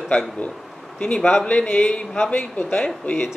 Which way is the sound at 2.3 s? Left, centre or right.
Left.